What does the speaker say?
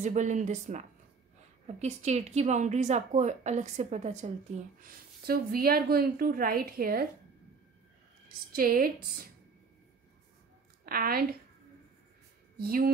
Visible in this map. आपकी state की boundaries आपको अलग से पता चलती हैं। So we are going to write here states and.